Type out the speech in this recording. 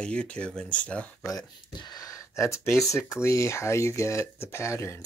YouTube and stuff, but that's basically how you get the patterns.